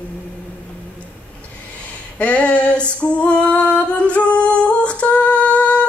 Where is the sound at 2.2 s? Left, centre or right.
Left.